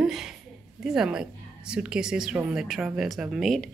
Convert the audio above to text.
These are my suitcases from the travels I've made.